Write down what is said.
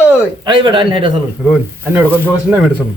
এই বেটা, আইন এটা চলুন। রোন আন্য ওটা দোকান না মেটা চলুন।